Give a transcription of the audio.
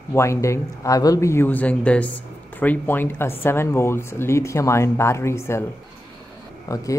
Winding, I will be using this 3.7 volts lithium ion battery cell. Okay,